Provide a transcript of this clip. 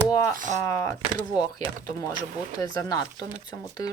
Тривог, як то може бути занадто на цьому тижні.